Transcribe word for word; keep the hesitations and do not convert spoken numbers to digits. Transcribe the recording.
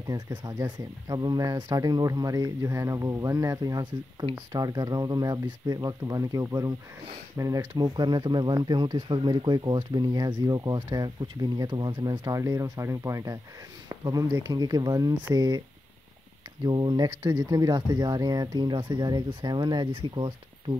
हैं इसके साथ। जैसे अब मैं स्टार्टिंग नोड हमारी जो है ना वो वन है, तो यहाँ से स्टार्ट कर रहा हूँ, तो मैं अब इस पे वक्त वन के ऊपर हूँ। मैंने नेक्स्ट मूव करना है तो मैं वन पे हूँ, तो इस वक्त मेरी कोई कॉस्ट भी नहीं है, ज़ीरो कॉस्ट है, कुछ भी नहीं है। तो वहाँ से मैं स्टार्ट ले रहा हूँ, स्टार्टिंग पॉइंट है। तो अब हम देखेंगे कि वन से जो नेक्स्ट जितने भी रास्ते जा रहे हैं, तीन रास्ते जा रहे हैं, एक तो सेवन है जिसकी कॉस्ट टू।